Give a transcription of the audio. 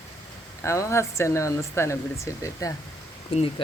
അവൻ ഫസ്റ്റ് തന്നെ വന്ന് സ്ഥലം പിടിച്ചിട്ട് കേട്ടാ. കുഞ്ഞിക്ക.